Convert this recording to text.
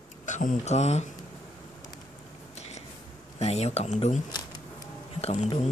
Không có là dấu cộng đúng, dấu cộng đúng.